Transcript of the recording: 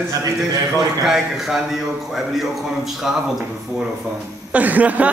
Die deze vlog kijken, hebben die ook gewoon een schaafwond op hun voorhoofd van?